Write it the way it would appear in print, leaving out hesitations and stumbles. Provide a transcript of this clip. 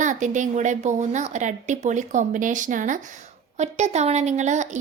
എല്ലാത്തിന്റെയും കൂടെ പോകുന്ന ഒരു അടിപൊളി കോമ്പിനേഷനാണ്. ഒറ്റ തവണ നിങ്ങൾ